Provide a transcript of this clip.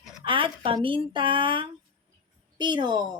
At pamintang pino.